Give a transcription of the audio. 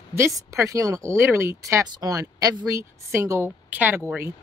This perfume literally taps on every single category.